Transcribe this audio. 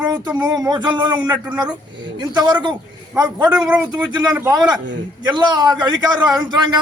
ప్రభుత్వం మోసంలోనే ఉన్నట్టున్నారు. ఇంతవరకు మాకు కూటమి ప్రభుత్వం వచ్చిందని భావన జిల్లా అధికార యంత్రాంగం.